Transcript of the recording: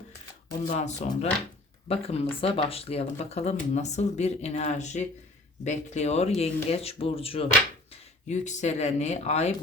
Ondan sonra bakımımıza başlayalım. Bakalım nasıl bir enerji bekliyor Yengeç Burcu. Yükseleni, Ay.